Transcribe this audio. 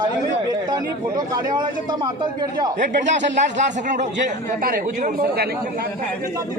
बेटानी photo काढेवाळा छे, तम आताच बैठ जाओ। एक बैठ जाओ सर, लार, लार सरकन उठो। ये बता रहे, कुछ जाने।